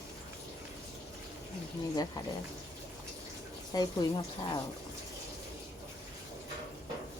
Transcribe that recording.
นี่เด้อค่ะเด้อ ใส่ผุยมะพร้าว